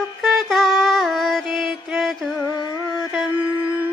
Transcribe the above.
दुःखदारिद्र्यदूरम्।